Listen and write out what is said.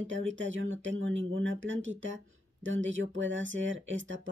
Ahorita yo no tengo ninguna plantita donde yo pueda hacer esta.